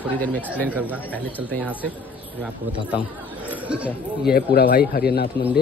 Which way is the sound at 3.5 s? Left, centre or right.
Centre.